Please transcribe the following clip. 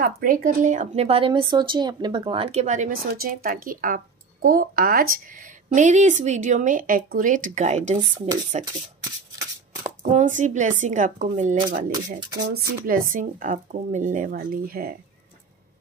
आप प्रे कर लें, अपने बारे में सोचें, अपने भगवान के बारे में सोचें, ताकि आपको आज मेरी इस वीडियो में एक्यूरेट गाइडेंस मिल सके। कौन सी ब्लेसिंग आपको मिलने वाली है, कौन सी ब्लेसिंग आपको मिलने वाली है।